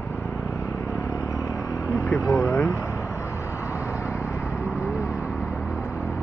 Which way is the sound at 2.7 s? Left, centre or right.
Left.